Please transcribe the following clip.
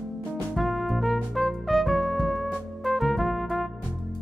(no speech)